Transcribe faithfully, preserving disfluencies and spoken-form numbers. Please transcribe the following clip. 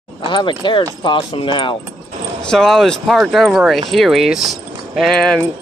I have a carriage possum now. So I was parked over at Huey's, and